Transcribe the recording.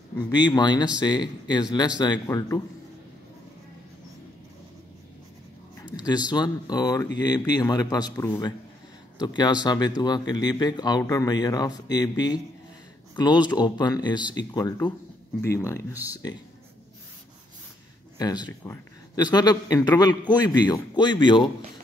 B minus a is less than equal to this one, और ये भी हमारे पास प्रूव है। तो क्या साबित हुआ कि Lebesgue outer measure of a b closed open is equal to b minus a as required। तो इसका मतलब इंटरवल कोई भी हो, कोई भी हो।